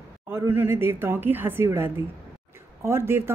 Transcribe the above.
और उन्होंने देवताओं की हंसी उड़ा दी। और देवताओं।